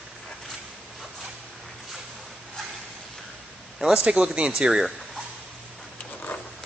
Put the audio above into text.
And let's take a look at the interior.